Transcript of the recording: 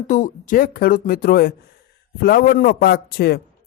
પરંતુ જે ખેડૂત મિત્રોએ ફ્લાવરનો પાક છે.